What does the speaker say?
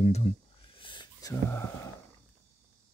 등등. 자.